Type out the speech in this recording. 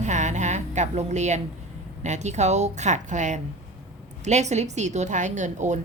หานะคะกับโรงเรียน นะที่เขาขาดแคลน เลขสลิป 4 ตัวท้ายเงินโอน